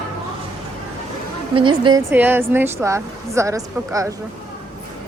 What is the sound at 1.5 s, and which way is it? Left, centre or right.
A woman's voice, centre.